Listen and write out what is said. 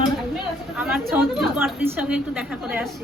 আমার ছোট্ট বড়দির সঙ্গে একটু দেখা করে আসি।